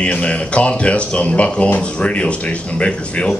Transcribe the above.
In a contest on Buck Owens' radio station in Bakersfield.